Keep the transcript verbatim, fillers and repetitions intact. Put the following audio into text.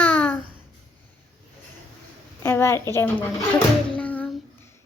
এবার এটা আমি বন্ধ করে দিলাম।